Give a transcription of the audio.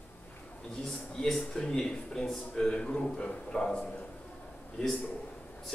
Есть три, в принципе, группы разные. Есть.